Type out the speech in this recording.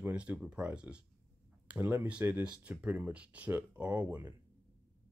Winning stupid prizes. And let me say this to pretty much to all women.